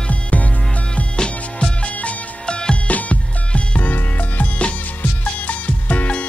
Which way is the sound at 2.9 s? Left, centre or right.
Left.